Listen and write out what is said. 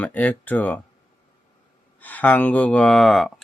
একটু, হাঙ্গুগ।